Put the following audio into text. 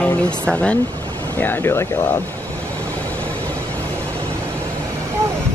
97. Yeah, I do like it loud.